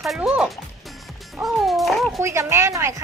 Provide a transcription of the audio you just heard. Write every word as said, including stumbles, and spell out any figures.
คะลูก โอ้โห คุยกับแม่หน่อยค่ะ